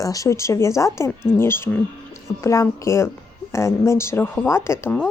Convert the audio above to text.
Швидше в'язати, ніж плямки менше рахувати, тому.